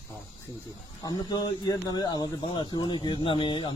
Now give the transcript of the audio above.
আমরা তো ইয়ের নামে, আমাদের বাংলাদেশের অনেকের নামে।